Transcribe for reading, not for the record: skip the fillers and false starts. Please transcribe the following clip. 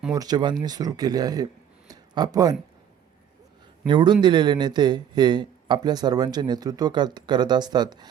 मोर्चेबांधणी सुरू केली आहे. आपण निवडून दिलेले नेते हे आपल्या सर्वांचे नेतृत्व करत असतात.